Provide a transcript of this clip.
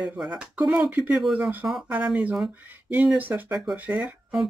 Voilà. Comment occuper vos enfants à la maison? Ils ne savent pas quoi faire. On